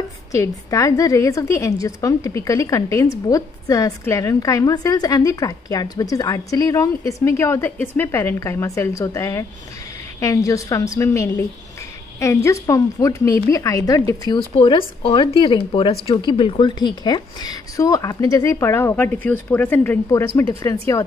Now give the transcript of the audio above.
States that the rays of the angiosperm typically contains both sclerenchyma cells and the tracheids, which is actually wrong. इसमें क्या होता है, इसमें parenchyma cells होता है angiosperms में mainly. Angiosperm wood may be either diffuse porous और the ring porous, जो कि बिल्कुल ठीक है। सो आपने जैसे ही पढ़ा होगा diffuse porous and ring porous में डिफरेंस क्या होता है।